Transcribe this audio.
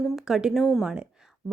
കഠിനവുമാണ്.